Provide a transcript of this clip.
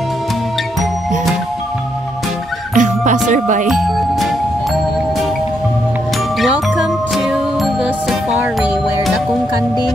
Passerby. Welcome to the safari where dakong kanding.